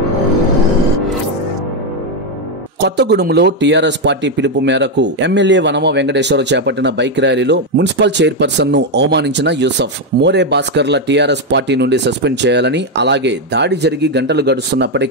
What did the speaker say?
కొత్తగూడెంలో TRS party పిలుపు మేరకు ఎమ్మెల్యే వనమా వెంకటేశ్వరరావు చేపట్టిన బైక్ ర్యాలీలో మున్సిపల్ చైర్పర్సన్ ను అవమానించిన యూసఫ్ మోరే భాస్కర్ల టీఆర్ఎస్ పార్టీ నుండి సస్పెండ్ చేయాలని, అలాగే దాడి జరిగి గంటలు గడుస్తున్నప్పటికీ